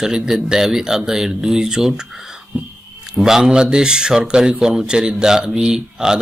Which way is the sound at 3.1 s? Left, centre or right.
Centre.